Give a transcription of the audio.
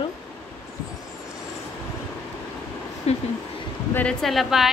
बरं चला, बाय.